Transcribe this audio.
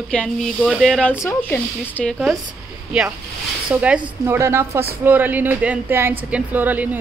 Can we go there also? Can please take us? Yeah. So guys, ನೋಡೋಣ, first ಫ್ಲೋರಲ್ಲಿನೂ ಇದೆ ಅಂತೆ and second ಫ್ಲೋರಲ್ಲಿನೂ.